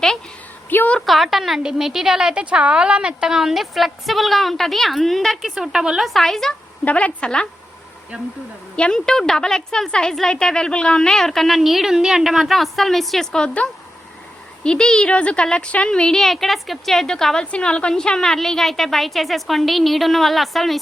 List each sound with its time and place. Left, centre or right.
0.7 s a woman's voice: left
1.0 s a woman's voice: centre
5.4 s a woman's voice: centre
6.0 s a woman's voice: centre
6.8 s a woman's voice: left
8.7 s a woman's voice: centre
9.0 s a woman's voice: centre
16.1 s a woman's voice: centre